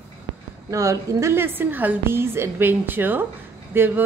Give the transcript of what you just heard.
Now, in the lesson Haldi's Adventure, there were